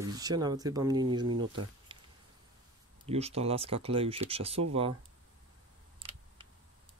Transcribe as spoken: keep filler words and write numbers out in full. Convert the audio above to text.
Widzicie, nawet chyba mniej niż minutę. Już ta laska kleju się przesuwa.